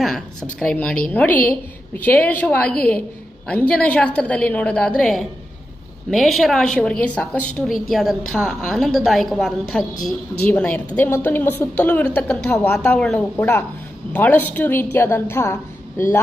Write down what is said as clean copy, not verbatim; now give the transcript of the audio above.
Subscribe ಮಾಡಿ. ನೋಡಿ, ವಿಶೇಷವಾಗಿ ಅಂಜನಶಾಸ್ತ್ರದಲ್ಲಿ ನೋಡೋದಾದರೆ ಮೇಷರಾಶಿಯವರಿಗೆ ಸಾಕಷ್ಟು ರೀತಿಯಾದಂಥ ಆನಂದದಾಯಕವಾದಂಥ ಜೀವನ ಇರ್ತದೆ ಮತ್ತು ನಿಮ್ಮ ಸುತ್ತಲೂ ಇರತಕ್ಕಂಥ ವಾತಾವರಣವು ಕೂಡ ಬಹಳಷ್ಟು ರೀತಿಯಾದಂಥ.